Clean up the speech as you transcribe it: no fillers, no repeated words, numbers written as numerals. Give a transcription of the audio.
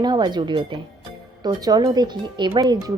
নাও বা জুডিওতে। তো চলো দেখি এবারে।